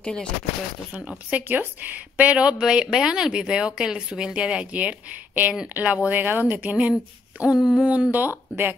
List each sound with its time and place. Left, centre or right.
0.0 s speech: centre
1.0 s speech: right
7.5 s a sound: centre
7.8 s speech: centre
8.1 s speech: right